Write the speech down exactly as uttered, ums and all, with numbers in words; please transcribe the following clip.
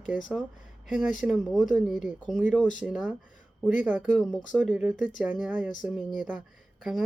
께서 행하시는 모든 일이 공의로우시나 우리가 그 목소리를 듣지 아니하였음이니이다. 강한.